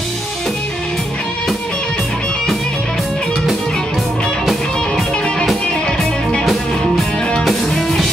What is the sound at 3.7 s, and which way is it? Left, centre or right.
Music, centre.